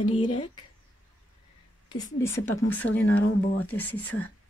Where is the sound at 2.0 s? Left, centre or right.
Centre.